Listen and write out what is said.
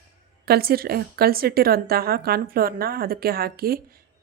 ಕಲಸಿಟ್ಟಿರುವಂತಹ ಕಾರ್ನ್ಫ್ಲೋರ್ನ ಅದಕ್ಕೆ ಹಾಕಿ.